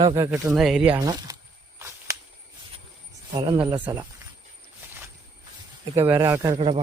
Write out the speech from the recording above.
ഒക്കെ കിട്ടുന്ന ഏരിയ ആണ്. സ്ഥലം നല്ല സ്ഥലം. ഇതൊക്കെ വേറെ ആൾക്കാർക്കൂടെ.